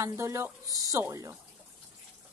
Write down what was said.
Solo.